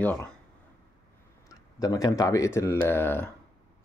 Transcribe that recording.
ده مكان تعبئة.